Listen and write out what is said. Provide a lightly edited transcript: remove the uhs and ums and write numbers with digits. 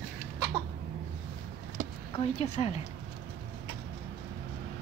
Go eat your salad.